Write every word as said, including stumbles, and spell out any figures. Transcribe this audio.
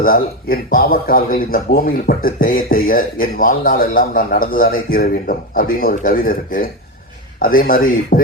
என் பாவக்கால்கள் இந்த பூமியில் பட்டு தேய தேய என் வாழ்நாள் எல்லாம் நான் நடந்துதானே தீர வேண்டும் அப்படின்னு ஒரு கவிதை இருக்கு. அதே மாதிரி.